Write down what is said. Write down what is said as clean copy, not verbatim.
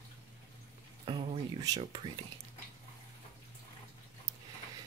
Oh, you're so pretty.